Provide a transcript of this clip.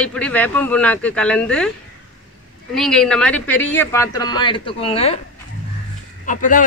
இப்படி வேப்பம் புண்ணாக்கு கலந்து நீங்கள் இந்த மாதிரி பெரிய பாத்திரமா எடுத்துக்கோங்க. அப்போ தான்.